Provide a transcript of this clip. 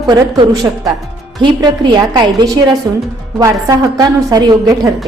परत करू शकता. ही प्रक्रिया कायदेशीर असून वारसा हक्कानुसार योग्य ठरते.